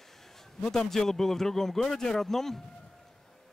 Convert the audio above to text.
Но там дело было в другом городе, родном.